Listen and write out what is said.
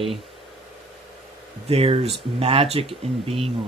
There's magic in being